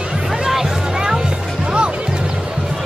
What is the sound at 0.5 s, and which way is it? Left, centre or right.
Music, centre.